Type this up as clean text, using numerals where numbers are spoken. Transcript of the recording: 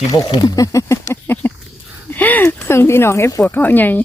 สิบ่คุ้ม พี่น้อง เห็ดปวกขาวใหญ่